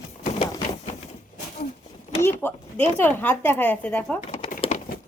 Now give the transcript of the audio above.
কি দেখছো, হাত দেখা যাচ্ছে, দেখো।